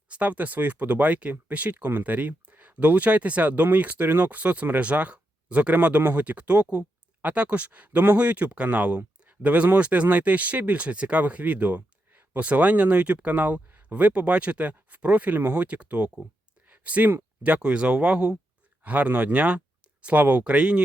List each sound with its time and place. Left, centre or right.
0.1 s speech: centre